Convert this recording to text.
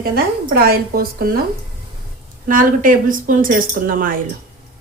కదా, ఇప్పుడు ఆయిల్ పోసుకుందాం. 4 టేబుల్ స్పూన్స్ వేసుకుందాం ఆయిల్.